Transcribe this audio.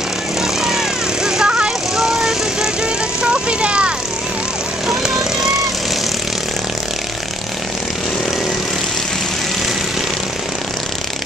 This is the high schoolers and they're doing the trophy dance.